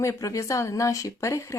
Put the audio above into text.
Ми пров'язали наші перехрестя.